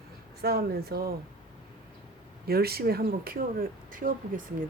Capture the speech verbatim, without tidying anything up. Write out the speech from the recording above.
쌓으면서 열심히 한번 키워, 키워보겠습니다.